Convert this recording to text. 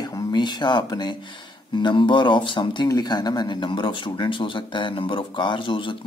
हमेशा अपने number of something लिखा है ना मैंने, number of students हो सकता है, number of cars हो सकती।